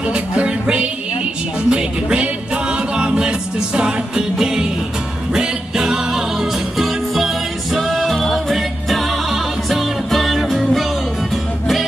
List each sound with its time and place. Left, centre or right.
0.1 s music: right; by 10.9 s centre